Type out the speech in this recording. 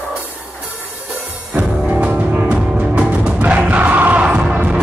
(no speech)